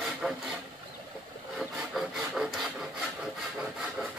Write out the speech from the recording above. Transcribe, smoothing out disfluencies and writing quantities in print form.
(no speech)